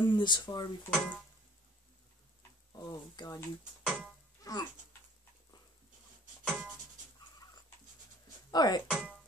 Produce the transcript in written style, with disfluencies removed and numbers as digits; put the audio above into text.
This far before. Oh god, you. Alright.